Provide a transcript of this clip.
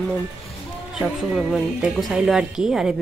সব মানে গুছাইলো আর কি। আর।